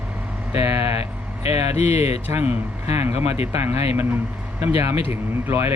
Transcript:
แต่แอร์ที่ช่างห้างเขามาติดตั้งให้มันน้ำยาไม่ถึง100เลย